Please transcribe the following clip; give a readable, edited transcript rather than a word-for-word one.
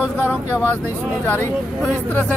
बेरोजगारों की आवाज़ नहीं सुनी जा रही। तो इस तरह से।